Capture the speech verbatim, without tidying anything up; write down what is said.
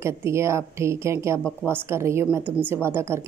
कहती है, आप ठीक हैं, क्या बकवास कर रही हो, मैं तुमसे वादा करके।